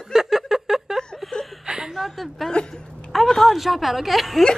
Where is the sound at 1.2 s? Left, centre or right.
Centre.